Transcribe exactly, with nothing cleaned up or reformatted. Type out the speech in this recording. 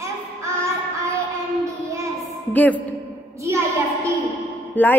F R I N D S. Gift. G I F T. Life.